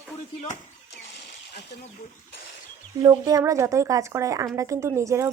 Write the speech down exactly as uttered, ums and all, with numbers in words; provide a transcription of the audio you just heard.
লোক দিয়ে আমরা যতই কাজ করাই, আমরা কিন্তু নিজেরাও।